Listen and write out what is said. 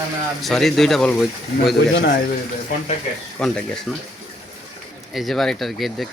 Sorry, দুইটা বল বৈধ gas. Contact gas না। এই যে বাড়িটার গেট।